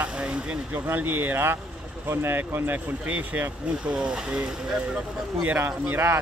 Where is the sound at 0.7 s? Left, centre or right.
Right.